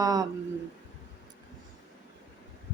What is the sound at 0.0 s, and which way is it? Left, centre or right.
Speech, centre.